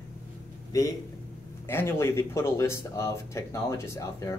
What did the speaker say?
Annually they put a list of technologists out there.